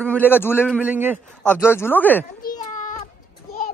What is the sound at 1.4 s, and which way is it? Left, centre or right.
Speech, centre.